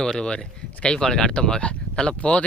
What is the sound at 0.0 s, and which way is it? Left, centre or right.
Speech, left.